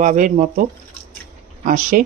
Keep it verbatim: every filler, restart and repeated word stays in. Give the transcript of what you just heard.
কাবাবের মতো আসে।